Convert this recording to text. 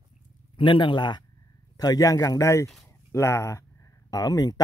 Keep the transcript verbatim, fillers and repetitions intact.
Nên rằng là thời gian gần đây là ở miền Tây.